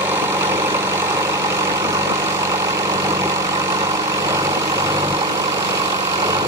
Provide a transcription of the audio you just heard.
(no speech)